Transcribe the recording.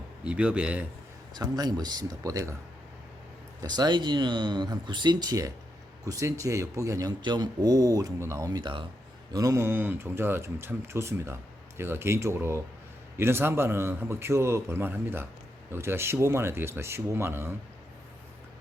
입엽에 상당히 멋있습니다. 뽀대가. 자, 사이즈는 한 9cm에 옆폭이 한 0.5 정도 나옵니다. 요놈은 종자가 좀 참 좋습니다. 제가 개인적으로 이런 삼바는 한번 키워볼 만 합니다. 이거 제가 15만원에 드리겠습니다. 15만원.